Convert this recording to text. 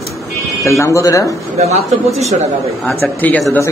তাহলে দাম কত এটা? এটা মাত্র 2500 টাকা ভাই। আচ্ছা ঠিক আছে দর্শক।